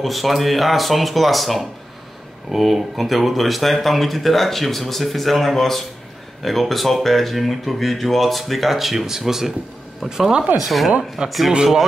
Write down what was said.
Só musculação. O conteúdo hoje está muito interativo. Se você fizer um negócio, é igual o pessoal pede muito vídeo autoexplicativo. Se você... Pode falar, pai, por favor. Aqui o áudio.